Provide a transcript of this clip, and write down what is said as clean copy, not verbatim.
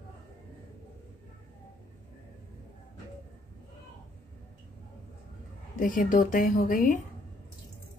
देखिए दो तय हो गई है।